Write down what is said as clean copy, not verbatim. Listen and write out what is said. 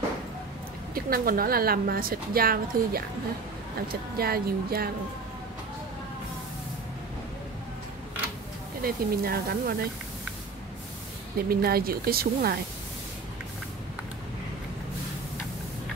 Chức năng của nó là làm sạch da và thư giãn ha, làm sạch da, dịu da luôn. Cái đây thì mình gắn vào đây để mình giữ cái súng lại.